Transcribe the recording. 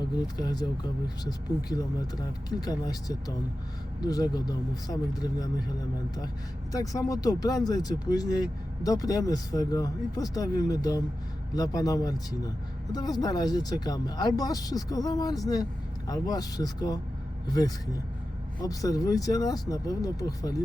Ogródkach działkowych przez pół kilometra, kilkanaście ton dużego domu w samych drewnianych elementach. I tak samo tu, prędzej czy później dopniemy swego i postawimy dom dla pana Marcina. Natomiast na razie czekamy, albo aż wszystko zamarznie, albo aż wszystko wyschnie. Obserwujcie nas, na pewno pochwalimy.